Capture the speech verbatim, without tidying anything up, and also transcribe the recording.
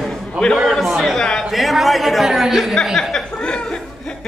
We don't want to see that. Damn right you don't. Better on you than me.